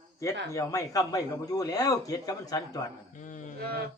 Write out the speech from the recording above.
เจ็ดเหนียวไม่ค้ำไม่ก็บ่อยู่แล้วเจ็ดกับมันสัญจร อืม